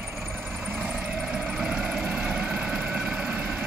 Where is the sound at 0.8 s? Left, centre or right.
Centre.